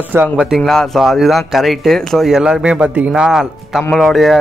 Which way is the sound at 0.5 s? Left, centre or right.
Centre.